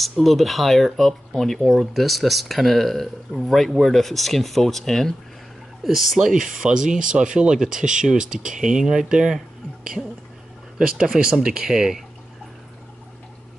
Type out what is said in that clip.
A little bit higher up on the oral disc, that's kind of right where the skin folds in. It's slightly fuzzy, so I feel like the tissue is decaying right there. There's definitely some decay.